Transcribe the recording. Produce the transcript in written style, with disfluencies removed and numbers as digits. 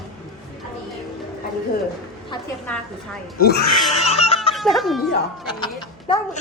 อันนี้ อันนี้คือ ถ้าเทียบหน้าคือใช่ หน้าอย่างนี้เหรอ อย่างนี้ หน้า